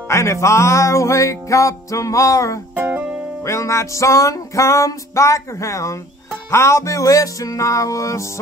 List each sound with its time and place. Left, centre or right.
0.1 s music: left
2.7 s music: right
3.4 s music: left